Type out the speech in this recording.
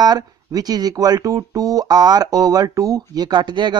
R which is equal to 2r over 2, ये cut जाएगा।